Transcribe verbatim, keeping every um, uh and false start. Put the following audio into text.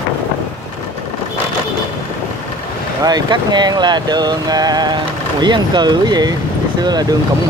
Rồi cắt ngang là đường à, Nguyễn Văn Cừ quý vị, ngày xưa là đường Cộng.